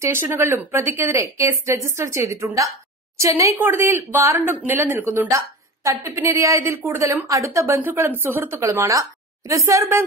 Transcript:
സ്റ്റേഷനുകളിലും പ്രതിക്കെതിരെ case register ചെയ്തിട്ടുണ്ട്. ചെന്നൈ കോടതിയിൽ വാറണ്ടും നിലനിൽക്കുന്നുണ്ട്. തട്ടിപ്പിനിരയായതിൽ കൂടുതലും അടുത്ത ബന്ധുക്കളും സുഹൃത്തുക്കളുമാണ്. Reserve bank.